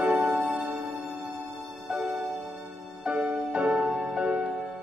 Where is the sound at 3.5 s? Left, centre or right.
Right.